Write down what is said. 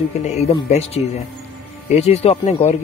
के लिए एकदम बेस्ट चीज़ है। ये चीज़ तो आपने गौर।